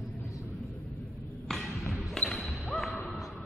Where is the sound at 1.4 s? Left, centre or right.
Centre.